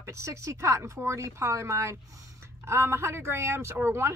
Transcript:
It's 60 cotton, 40 polyamide, 100 grams or